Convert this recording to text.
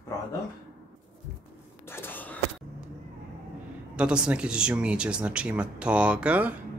Prodam. To je to. Dodao sam neke đumiće, znači ima toga.